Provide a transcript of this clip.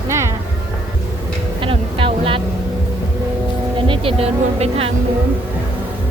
น่า ถนนเกาลัด แล้วเนี่ยจะเดินวนไปทางนู้น